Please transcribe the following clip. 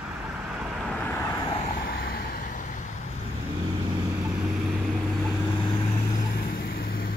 (no speech)